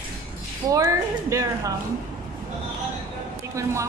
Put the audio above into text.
4 dirham. Tikman mo.